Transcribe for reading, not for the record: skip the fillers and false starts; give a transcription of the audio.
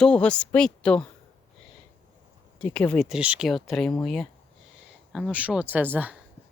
Довго спить, то тільки витрішки отримує. А ну що це за?